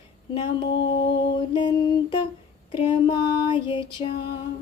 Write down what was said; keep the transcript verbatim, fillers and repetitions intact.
నమోనంతక్రమాయ చ.